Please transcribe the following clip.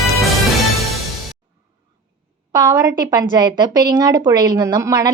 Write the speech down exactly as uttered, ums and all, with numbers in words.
പാവറട്ടി പഞ്ചായത്ത് പെരിങ്ങാട് പുഴയിൽ നിന്നും മണൽ.